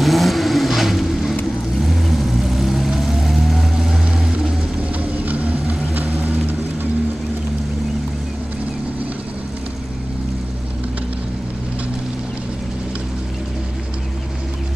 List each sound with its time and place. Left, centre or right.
0.0 s vehicle: centre
5.2 s vehicle: right